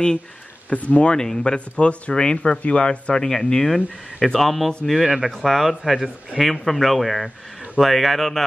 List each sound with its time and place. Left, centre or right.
0.7 s speech: left
1.1 s speech: centre
1.8 s speech: left
3.3 s speech: centre